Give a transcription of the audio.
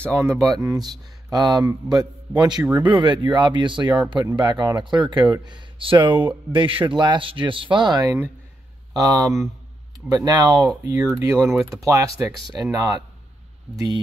On the buttons, but once you remove it, you obviously aren't putting back on a clear coat, so they should last just fine. But now you're dealing with the plastics and not the